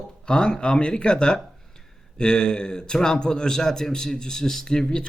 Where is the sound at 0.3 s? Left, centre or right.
Centre.